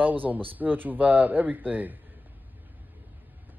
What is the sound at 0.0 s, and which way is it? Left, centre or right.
Speech, right.